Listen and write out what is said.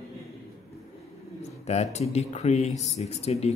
30 degree, 60 degree.